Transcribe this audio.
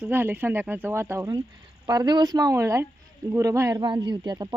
झालंय संध्याकाळचं वातावरण. पार दिवस मावळलाय. गुरं बाहेर बांधली होती आता.